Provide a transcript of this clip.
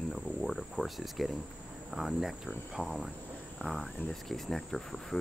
Nodalwort, of course, is getting nectar and pollen, in this case nectar for food.